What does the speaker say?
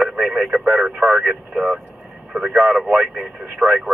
It may make a better target for the god of lightning to strike.